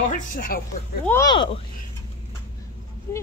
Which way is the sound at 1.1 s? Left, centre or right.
Centre.